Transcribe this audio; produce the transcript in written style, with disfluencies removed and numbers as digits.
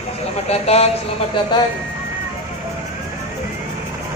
Selamat datang, selamat datang.